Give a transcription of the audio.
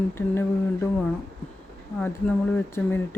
Minute തന്നെ വീണ്ടും വേണം. ആദ്യം നമ്മൾ വെച്ച മിനിറ്റ്.